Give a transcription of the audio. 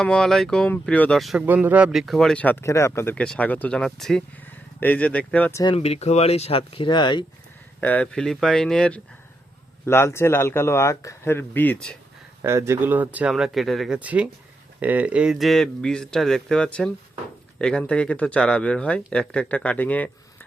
আসসালামু আলাইকুম প্রিয় দর্শক বন্ধুরা, বৃক্ষবাড়ি সাতক্ষীরায় আপনাদেরকে স্বাগত জানাচ্ছি। এই যে দেখতে পাচ্ছেন বৃক্ষবাড়ি সাতক্ষীরায় ফিলিপাইনের লালচে লাল কালো আখের বীজ, যেগুলো হচ্ছে আমরা কেটে রেখেছি। এই যে বীজটা দেখতে পাচ্ছেন, এখান থেকে কিন্তু চারা বের হয় একটা একটা কাটিংয়ে।